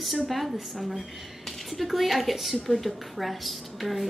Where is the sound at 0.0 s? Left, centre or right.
Centre.